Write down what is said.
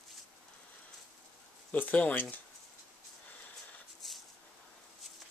The filling.